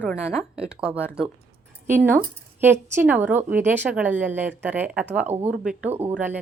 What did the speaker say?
ಋಣನ ಇಟ್ಕೋಬಾರ್ದು. ಇನ್ನು ಹೆಚ್ಚಿನವರು ವಿದೇಶಗಳಲ್ಲೆಲ್ಲ ಇರ್ತಾರೆ ಅಥವಾ ಊರು ಬಿಟ್ಟು ಊರಲ್ಲೆಲ್ಲ.